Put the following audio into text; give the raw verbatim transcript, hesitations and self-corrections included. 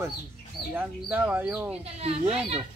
Pues allá andaba yo pidiendo.